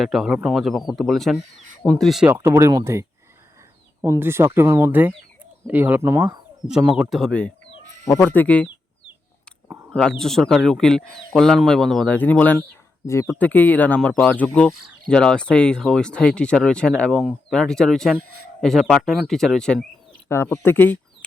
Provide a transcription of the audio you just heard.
একটা হলফনামা জমা করতে বলেছেন 29শে অক্টোবরের মধ্যে। 29শে অক্টোবরের মধ্যে এই হলফনামা জমা করতে হবে। অপর থেকে রাজ্য সরকারের উকিল কল্যাণময় বন্দ্যোপাধ্যায় তিনি বলেন যে প্রত্যেকেই এরা নাম্বার পাওয়ার যোগ্য, যারা অস্থায়ী ও স্থায়ী টিচার রয়েছেন এবং প্যারা টিচার রয়েছেন, এছাড়া পার্ট টাইমের টিচার রয়েছেন, তারা প্রত্যেকেই।